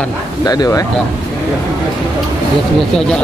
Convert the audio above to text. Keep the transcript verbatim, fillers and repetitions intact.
Tak ada eh? Ya. Biasa-biasa aja.